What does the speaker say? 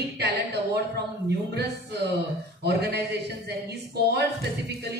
Talent Award from numerous organizations, and he's called specifically.